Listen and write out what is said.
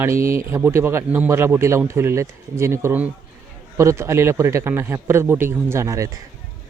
आणि ह्या बोटी बघा, नंबरला बोटी लावून ठेवलेल्या आहेत, जेणेकरून परत आलेल्या पर्यटकांना ह्या परत बोटी घेऊन जाणार आहेत.